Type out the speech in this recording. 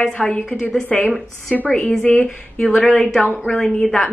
How you could do the same. It's super easy. You literally don't really need that